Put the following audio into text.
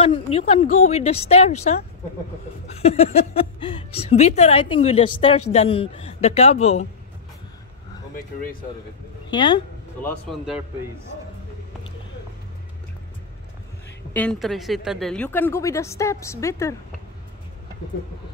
You can go with the stairs, huh? It's better, I think, with the stairs than the cable. We'll make a race out of it. Yeah? The last one there pays. Entre Citadel. You can go with the steps, better.